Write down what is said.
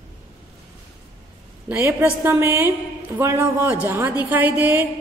नए प्रश्न में वर्ण व जहाँ दिखाई दे।